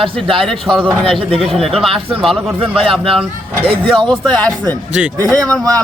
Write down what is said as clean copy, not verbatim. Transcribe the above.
আসছি ডাইরেক্ট সরজমিনে এসে দেখে শুনে, কারণ আসছেন ভালো করছেন ভাই, আপনি এখন এই যে অবস্থায় আসছেন দেখে আমার।